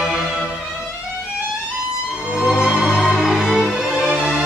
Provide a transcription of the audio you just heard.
(no speech)